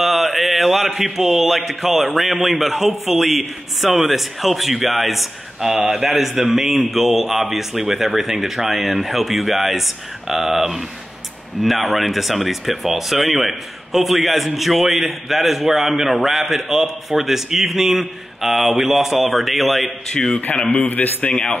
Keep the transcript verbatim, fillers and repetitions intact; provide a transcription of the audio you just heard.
Uh, a lot of people like to call it rambling, but hopefully some of this helps you guys. Uh, that is the main goal, obviously, with everything, to try and help you guys um, not run into some of these pitfalls. So anyway, hopefully you guys enjoyed. That is where I'm gonna wrap it up for this evening. Uh, we lost all of our daylight to kind of move this thing out.